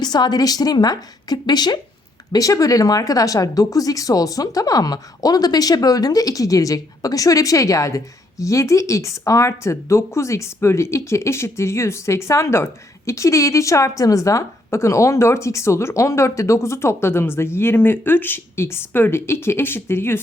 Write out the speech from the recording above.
Bir sadeleştireyim ben. 45'i 5'e bölelim arkadaşlar, 9x olsun, tamam mı? Onu da 5'e böldüğümde 2 gelecek. Bakın şöyle bir şey geldi. 7x artı 9x bölü 2 eşittir 184. 2 ile 7'yi çarptığımızda bakın 14x olur. 14 ile 9'u topladığımızda 23x bölü 2 eşittir.